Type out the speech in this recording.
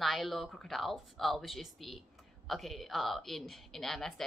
Nilo crocodiles, which is the, okay, in MS.